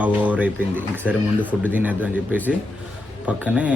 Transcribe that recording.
Over అయిపోయింది. ఇంక సరే ముందు ఫుడ్ తినేద్దాం అని చెప్పేసి పక్కనే.